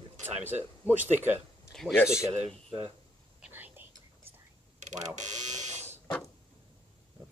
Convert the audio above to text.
Time is it? Much thicker. Much thicker. Wow.